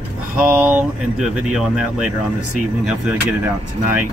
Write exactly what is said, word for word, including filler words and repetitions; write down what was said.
haul and do a video on that later on this evening. Hopefully I get it out tonight.